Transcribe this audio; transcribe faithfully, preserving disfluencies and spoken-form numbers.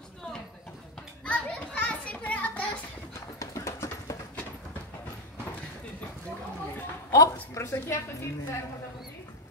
Οπ, προσοχή από εκεί, έρχονται από εκεί.